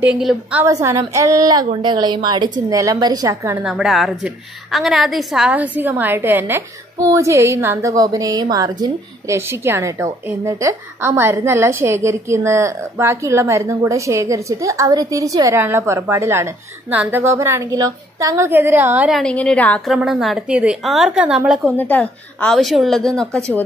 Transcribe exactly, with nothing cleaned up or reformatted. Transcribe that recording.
എങ്കിലും അവസാനം എല്ലാ ഗുണ്ടകളെയും അടിച്ച് നിലംപരിശാക്കാണ് നമ്മുടെ അർജുൻ. അങ്ങനെ അതിസാഹസികമായിട്ട് തന്നെ പൂജയെയും നന്ദഗോപനെയും അർജുൻ രക്ഷിക്കുകയാണ് കേട്ടോ. എന്നിട്ട് ആ മരുന്നെല്ലാം ശേഖരിക്കുന്ന, ബാക്കിയുള്ള മരുന്നും കൂടെ ശേഖരിച്ചിട്ട് അവർ തിരിച്ചു വരാനുള്ള പുറപ്പാടിലാണ്. നന്ദഗോപനാണെങ്കിലോ തങ്ങൾക്കെതിരെ ആരാണ് ഇങ്ങനെ ഒരു ആക്രമണം നടത്തിയത്, ആർക്കാ നമ്മളെ കൊന്നിട്ട് ആവശ്യമുള്ളത് എന്നൊക്കെ ചോദിക്കും.